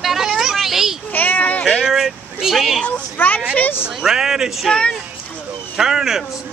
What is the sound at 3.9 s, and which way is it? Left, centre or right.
Speech, centre.